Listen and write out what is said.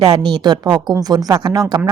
ดานี้ตรวจพ้อกลุ่มฝนฟ้าคะนองกำลั